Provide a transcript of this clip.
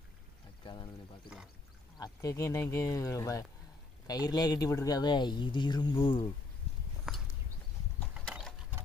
அக்கா தானே பார்த்துக்கலாம். அக்காக்கு என்ன இங்கே கயிறுலேயே கட்டி போட்டிருக்காவ, இது இரும்பு.